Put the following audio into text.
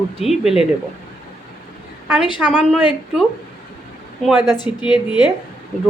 রুটি বেলে নেব। আমি সামান্য একটু ময়দা ছিটিয়ে দিয়ে।